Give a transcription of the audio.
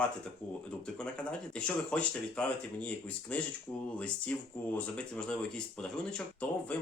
Мати таку рубрику на каналі. Якщо ви хочете відправити мені якусь книжечку, листівку, зробити, можливо, якийсь подаруночок, то ви